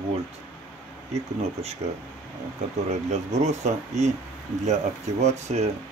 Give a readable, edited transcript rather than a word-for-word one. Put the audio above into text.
Вольт. И кнопочка, которая для сброса и для активации.